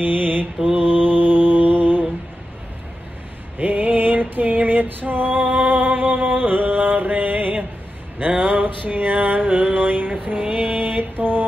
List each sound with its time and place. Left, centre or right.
0.0 s mantra: right
3.5 s a sound: right
8.3 s music: right
10.4 s mantra: right
10.8 s mantra: right